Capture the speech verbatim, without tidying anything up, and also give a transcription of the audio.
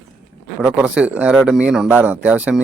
ഇവിടെ കുറച്ച് നേരമായിട്ട് മീനുണ്ടായിരുന്നു, അത്യാവശ്യം.